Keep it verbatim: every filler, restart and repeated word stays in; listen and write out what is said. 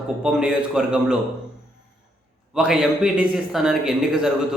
కుప్పం నియోజకవర్గంలో ఒక ఎంపీటీసీ స్థానానికి ఎన్నిక జరుగుతూ.